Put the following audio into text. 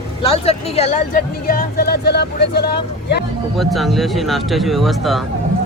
लाल चटणी घ्या, लाल चटणी घ्या. चला चला, पुढे चला या. खूपच चांगली अशी नाश्त्याची व्यवस्था.